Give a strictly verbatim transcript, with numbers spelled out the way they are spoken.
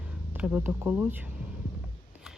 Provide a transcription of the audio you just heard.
Треба доколоть.